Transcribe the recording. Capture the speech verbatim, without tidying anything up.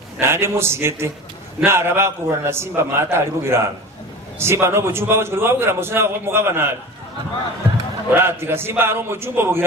Nande musigete nara bakurwana na Simba mata ali Bugiranga. Simba no buchumba gochikuri wabugira musina mugabana. Oratiga Simba ari omuchumba bugira.